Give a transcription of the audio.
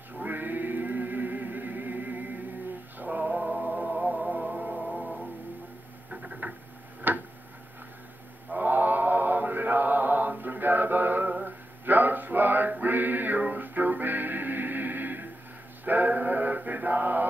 Sweet song. Arm in arm together, just like we used to be, stepping out.